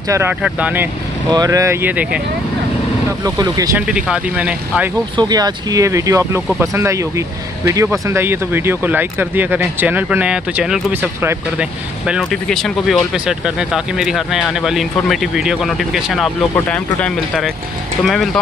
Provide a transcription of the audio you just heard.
4 8 8 दाने। और ये देखें, आप लोग को लोकेशन भी दिखा दी मैंने। I hope so कि आज की ये वीडियो आप लोग को पसंद आई होगी। वीडियो पसंद आई है तो वीडियो को लाइक कर दिया करें, चैनल पर नया है तो चैनल को भी सब्सक्राइब कर दें, बेल नोटिफिकेशन को भी ऑल पे सेट कर दें ताकि मेरी हर नए आने वाली इन्फॉर्मेटिव वीडियो का नोटिफिकेशन आप लोग को time to time मिलता रहे। तो मैं मिलता हूँ।